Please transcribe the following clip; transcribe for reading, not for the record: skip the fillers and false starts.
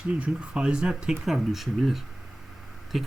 Değil. Çünkü faizler tekrar düşebilir.